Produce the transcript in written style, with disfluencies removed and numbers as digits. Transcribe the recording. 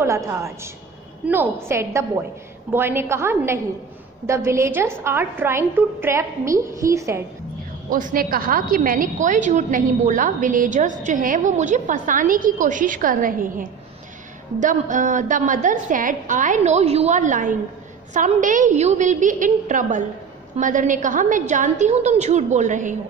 बोला था आज। No, said the boy. Boy ने कहा नहीं। The villagers are trying to trap me, he said. उसने कहा कि मैंने कोई झूठ नहीं बोला, विलेजर्स जो हैं वो मुझे फंसाने की कोशिश कर रहे हैं। The mother said, I know you are lying, some day you will be in trouble. Mother ने कहा मैं जानती हूँ तुम झूठ बोल रहे हो।